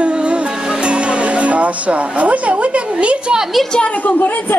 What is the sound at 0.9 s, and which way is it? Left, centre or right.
Music, right.